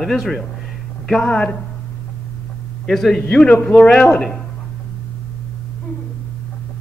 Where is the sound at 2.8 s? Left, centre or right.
Centre.